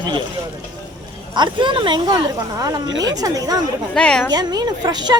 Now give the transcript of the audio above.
அடுத்தது நம்ம எங்கே வந்திருக்கோம்னா, நம்ம மீன் சந்தைக்கு தான் வந்திருக்கோம். இங்கே மீன் ஃப்ரெஷ்ஷாக.